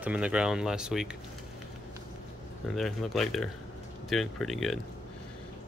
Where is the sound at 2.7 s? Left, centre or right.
Centre.